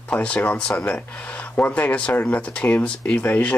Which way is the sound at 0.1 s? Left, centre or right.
Centre.